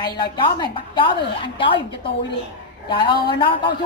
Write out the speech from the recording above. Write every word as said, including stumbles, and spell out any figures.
Mày là chó mày bắt chó thì ăn chó giùm cho tôi đi. Trời ơi, nó có.